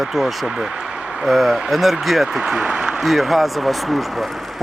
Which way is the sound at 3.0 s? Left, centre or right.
Centre.